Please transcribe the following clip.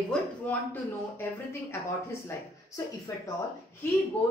Would want to know everything about his life. So if at all he goes